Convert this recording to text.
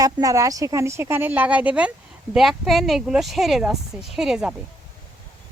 আপনারা সেখানে সেখানে লাগাই দেবেন, দেখবেন এগুলো সেরে যাচ্ছে, সেরে যাবে।